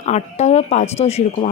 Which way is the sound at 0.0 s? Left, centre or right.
Left.